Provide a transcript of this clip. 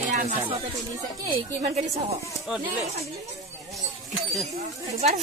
এয়া মাছৰ পেটু দিছে। কি ইমানকে দিছ? দুবাৰ।